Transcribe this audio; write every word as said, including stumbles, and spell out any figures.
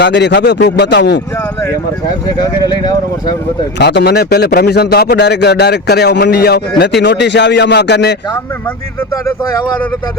કાગળિયા ખપે, પ્રૂફ બતાવું. એ અમારા સાહેબ છે, કાગળિયા લઈને આવો ને અમારા સાહેબ બતાવી. હા, તો મને પેલે પરમિશન તો આપો. ડાયરેક્ટ ડાયરેક્ટ કરી આવો, મંડી જાઓ. નથી નોટિસ આવી આમાં કને. ગામ में મંદિર નતા દેખાય, હવારે નતા.